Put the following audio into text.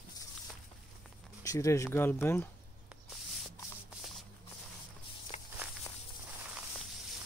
Cireș galben.